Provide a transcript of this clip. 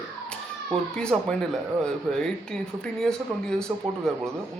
ஒரு piece of mind இல்லை. இப்போ 15 இயர்ஸோ 20 இயர்ஸோ போட்டிருக்காரு பொழுது.